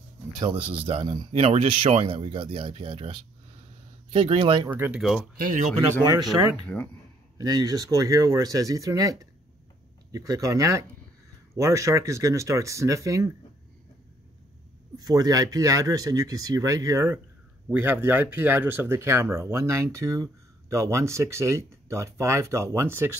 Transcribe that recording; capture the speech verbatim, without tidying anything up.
Until this is done. And, you know, we're just showing that we got the I P address. Okay, green light, we're good to go. Okay, you open up Wireshark, yeah. And then you just go here where it says Ethernet. You click on that. Wireshark is gonna start sniffing for the I P address, and you can see right here, we have the I P address of the camera, one nine two dot one six eight dot five dot one six.